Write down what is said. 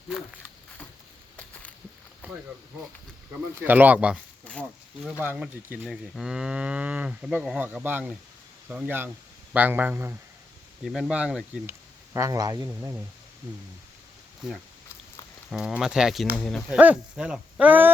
ไม่ก็หอกก็มัน กระลอกบ่ กระหอกหรือบางมันสิกินจังซี่ อืม แล้วบ่ก็หอกกับบางนี่สองอย่าง บางบางบาง ที่แม่นบางเลยกิน บางหลายอยู่นี่แม่นี่ อืมเนี่ย อ๋อมาแทะกินตรงนี้นะ ใช่ เฮ้ย ใช่หรอ เอ้